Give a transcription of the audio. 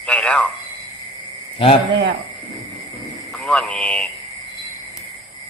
ได้แล้ว ครับ แล้ว คำนวณนี่